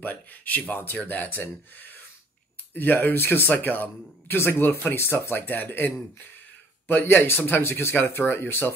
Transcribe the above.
But she volunteered that, and yeah, it was just like little funny stuff like that. And but yeah, sometimes you just got to throw out yourself.